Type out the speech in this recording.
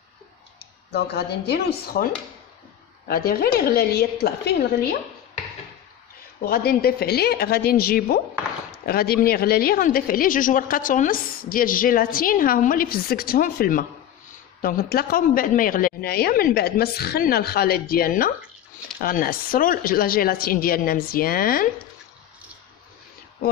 Donc غادي نديرو يسخن، غادي غير يغلى ليا، تطلع فيه الغليه، وغادي نضيف عليه، غادي نجيبو، غادي ملي يغلى ليا غنضيف عليه جوج ورقات ونص ديال الجيلاتين، ها هما اللي فزقتهم في الماء. Donc نتلاقاو من بعد ما يغلى. هنايا من بعد ما سخنا الخليط ديالنا غنعصروا la gélatine ديالنا مزيان.